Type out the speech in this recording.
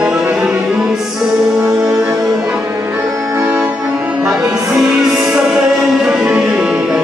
Dacă există pentru tine.